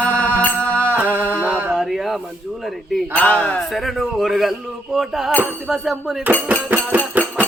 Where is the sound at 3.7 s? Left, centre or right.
Centre.